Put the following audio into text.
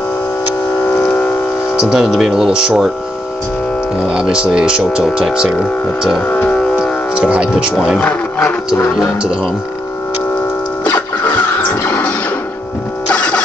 It's intended to be a little short, obviously a Shoto type saber, but it's got a high-pitched whine to the hum.